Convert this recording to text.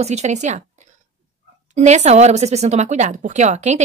Conseguir diferenciar. Nessa hora, vocês precisam tomar cuidado, porque, ó, quem tem